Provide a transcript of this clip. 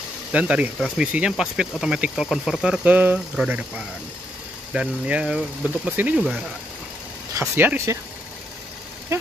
Dan tadi ya, transmisinya 4 speed automatic torque converter ke roda depan. Dan ya bentuk mesinnya juga khas Yaris ya. Ya,